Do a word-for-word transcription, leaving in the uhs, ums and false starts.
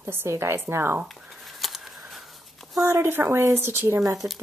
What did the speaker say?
Just so you guys know. A lot of different ways to cheater method.